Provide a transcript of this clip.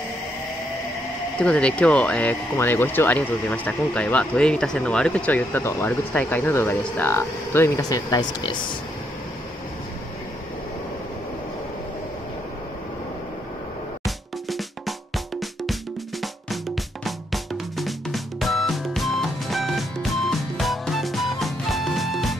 ということで今日、ここまでご視聴ありがとうございました。今回は都営三田線の悪口を言ったと悪口大会の動画でした。都営三田線大好きです。